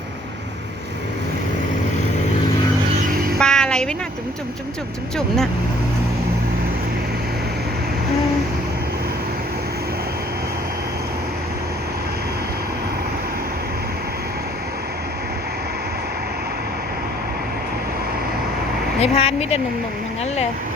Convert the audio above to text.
ปลาอะไรไว้น่ะจุ๋มจุ๋มจุ๋มจุ๋มจุ๋มจุ๋มน่ะ ในพานมีแต่หนุ่มๆทั้งนั้นเลย